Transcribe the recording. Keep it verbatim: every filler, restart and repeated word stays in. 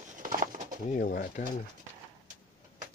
Ini ya nggak ada.